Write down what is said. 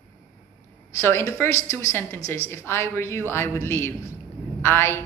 So in the first two sentences, if I were you, I would leave. I